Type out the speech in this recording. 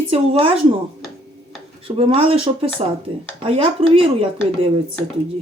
Дивіться уважно, щоб ви мали що писати. А я провірю, як ви дивитеся тоді.